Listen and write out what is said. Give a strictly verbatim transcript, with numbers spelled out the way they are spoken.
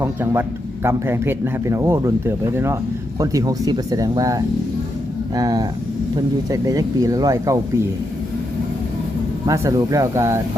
ของจังหวัดกำแพงเพชรนะครับพี่น้องโอ้โดนเติบไปเลยเนาะคนที่หกสิบแสดงว่า อ่าเพิ่นอยู่จากได้จักปีละร้อยเก้าปี มาสรุปแล้วก็